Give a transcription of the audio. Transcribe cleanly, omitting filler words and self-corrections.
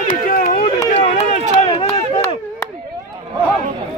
Udri, ne daj stane, ne daj stane!